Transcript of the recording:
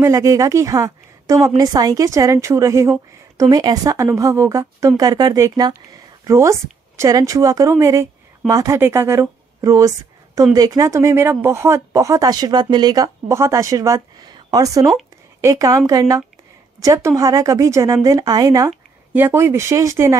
लगेगा कि हाँ, तुम अपने साईं के चरण छू रहे हो, तुम्हें ऐसा अनुभव होगा। तुम कर कर देखना, रोज चरण छुआ करो मेरे, माथा टेका करो रोज, तुम देखना तुम्हें मेरा बहुत बहुत आशीर्वाद मिलेगा, बहुत आशीर्वाद। और सुनो, एक काम करना, जब तुम्हारा कभी जन्मदिन आए ना या कोई विशेष दिन।